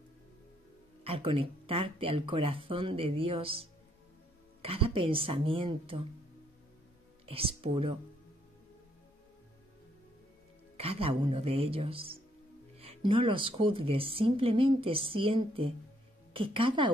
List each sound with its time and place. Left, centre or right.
1.0 s speech: right
7.2 s speech: right
10.8 s speech: right